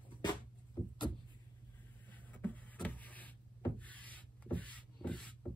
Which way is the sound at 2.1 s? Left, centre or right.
Centre.